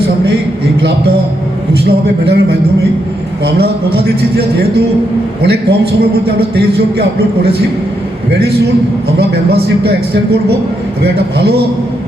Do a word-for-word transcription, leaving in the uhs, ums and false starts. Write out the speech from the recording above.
সামনেই এই ক্লাবটা ঘোষণা হবে ম্যাডামের মাধ্যমেই। তো আমরা কথা দিচ্ছি যে যেহেতু অনেক কম সময়ের মধ্যে আমরা তেইশ জনকে আপলোড করেছি, ভেরি সুন আমরা মেম্বারশিপটা এক্সটেন্ড করবো এবং একটা ভালো।